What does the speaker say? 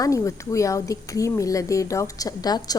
ನಾನಿವತ್ತು ಯಾವುದೇ ಕ್ರೀಮ್ ಇಲ್ಲದೆ ಡಾರ್ಕ್.